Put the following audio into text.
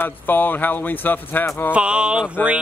Fall and Halloween stuff is half off. Fall,